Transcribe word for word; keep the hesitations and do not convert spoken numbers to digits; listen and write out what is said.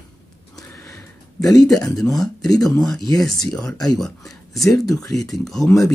داليدا and نهى، داليدا ونهى، yes they are، أيوه. They're decorating، هما.